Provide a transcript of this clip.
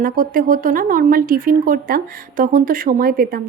করতে হতো না, নর্মাল টিফিন করতাম, তখন তো সময় পেতাম।